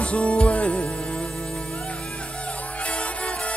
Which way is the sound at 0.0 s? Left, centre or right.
Left.